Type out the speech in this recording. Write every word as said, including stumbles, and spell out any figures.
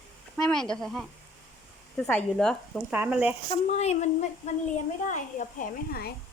ไม่ไม่เดี๋ยวใส่ให้ จะใส่อยู่เหรอสงสารมันเลย ทำไมมันมันมันเลียไม่ได้ เดี๋ยวแผลไม่หาย